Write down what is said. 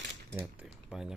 Lihat tuh, banyak.